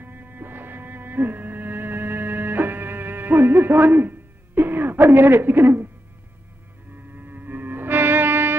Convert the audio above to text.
പൊന്നു സ്വാമി, അടിയനെ രക്ഷിക്കണേ.